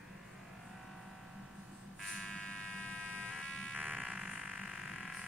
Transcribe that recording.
(no speech)